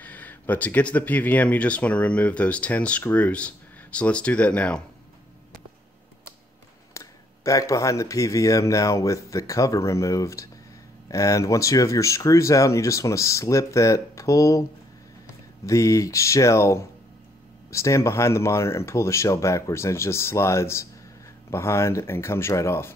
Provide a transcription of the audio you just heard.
But to get to the PVM, you just want to remove those 10 screws. So let's do that now. Back behind the PVM now with the cover removed. And once you have your screws out, and you just want to slip that, pull the shell, stand behind the monitor and pull the shell backwards, and it just slides behind and comes right off.